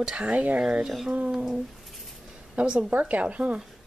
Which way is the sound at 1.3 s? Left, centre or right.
Centre.